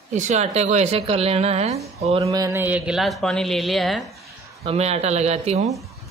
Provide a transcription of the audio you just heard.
इस आटे को ऐसे कर लेना है और मैंने ये गिलास पानी ले लिया है और मैं आटा लगाती हूँ।